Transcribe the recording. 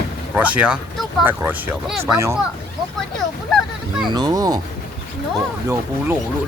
Croatia. Tu Eh, Croatia pula. Ni Sepanyol. Bapak dia pula duduk depan. No. No. Oh, dia pula duduk.